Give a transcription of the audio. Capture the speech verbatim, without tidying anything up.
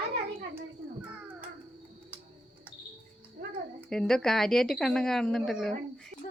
എന്തോ കാര്യമായിട്ട് കണ്ണൻ കാണുന്നുണ്ടല്ലോ.